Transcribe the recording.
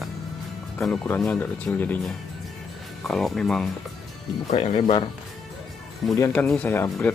Kan ukurannya agak kecil jadinya. Kalau memang dibuka yang lebar. Kemudian kan ini saya upgrade.